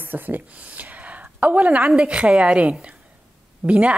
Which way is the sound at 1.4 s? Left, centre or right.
Right.